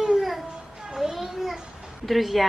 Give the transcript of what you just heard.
Друзья,